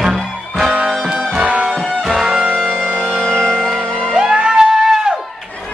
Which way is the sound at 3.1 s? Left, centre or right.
Centre.